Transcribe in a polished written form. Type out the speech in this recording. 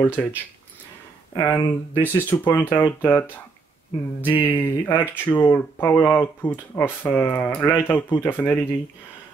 Voltage. And this is to point out that the actual power output of light output of an LED